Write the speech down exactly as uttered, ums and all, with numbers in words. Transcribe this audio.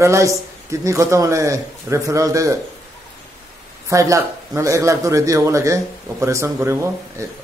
Paralyze, kidney খতম হ'লে ৰেফাৰেলতে five lakh নহ'লে এক লাখটো ৰেডি হ'ব লাগে, অপাৰেশ্যন কৰিব।